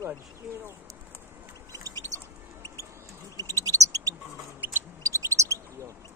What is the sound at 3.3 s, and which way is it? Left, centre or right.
Bird, right.